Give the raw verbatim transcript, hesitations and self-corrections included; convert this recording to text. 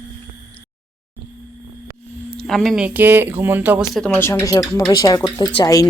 আমি মেয়েকে ঘুমন্ত অবস্থায় তোমাদের সঙ্গে সেরকমভাবে শেয়ার করতে চাই।